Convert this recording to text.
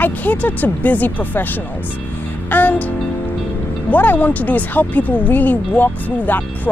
I cater to busy professionals, and what I want to do is help people really walk through that